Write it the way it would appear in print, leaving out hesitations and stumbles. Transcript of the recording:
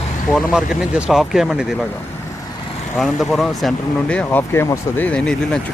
పూల మార్కెట్ నుంచి just half KM అండి ఇది. ఇలాగా ఆనందపురం సెంటర్ నుండి హాఫ్ కేఎం వస్తుంది. ఇదన్నీ ఇల్లు.